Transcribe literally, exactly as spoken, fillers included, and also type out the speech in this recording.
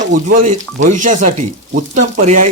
उज्ज्वल भविष्यासाठी उत्तम पर्याय.